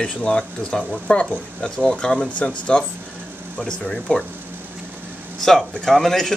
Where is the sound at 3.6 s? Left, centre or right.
Centre.